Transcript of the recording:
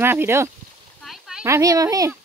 มาพี่เด้อ มาพี่ มาพี่